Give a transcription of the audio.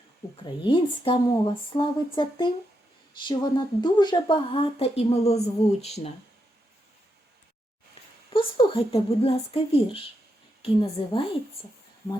Українська мова славиться тим, що вона дуже багата і милозвучна. Послухайте, будь ласка, вірш, який називається.